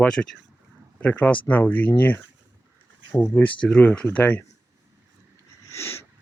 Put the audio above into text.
Бачать прекрасне у війні, у вбивстві других людей.